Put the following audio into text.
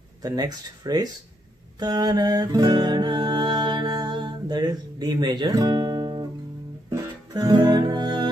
The next phrase, that is D major.